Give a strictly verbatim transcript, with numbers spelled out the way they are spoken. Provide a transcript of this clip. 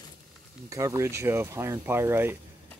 Coverage of iron pyrite.